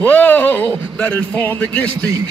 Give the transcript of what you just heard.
Oh, that is formed against thee.